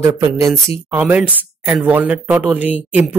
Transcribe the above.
Their pregnancy. Almonds and walnut not only improve